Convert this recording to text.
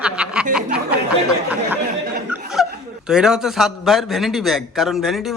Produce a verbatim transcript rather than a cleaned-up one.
তো এটা হচ্ছে সাদ ভাইয়ের ভ্যানিটি ব্যাগ, কারণ ভ্যানিটি।